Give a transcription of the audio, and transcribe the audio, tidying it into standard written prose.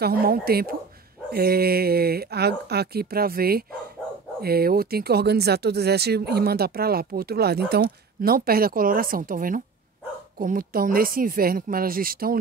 Arrumar um tempo aqui para ver. Eu tenho que organizar todas essas e mandar para lá, pro outro lado. Então, não perde a coloração, estão vendo? Como estão nesse inverno, como elas estão.